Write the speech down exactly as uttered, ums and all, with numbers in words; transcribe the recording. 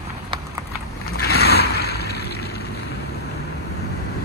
(no speech)